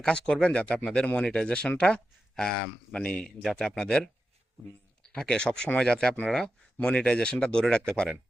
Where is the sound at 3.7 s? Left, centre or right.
Centre.